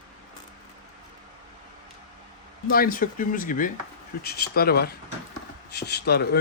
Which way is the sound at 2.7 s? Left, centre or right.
Left.